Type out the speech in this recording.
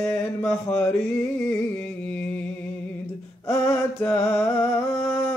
מחריד אתה.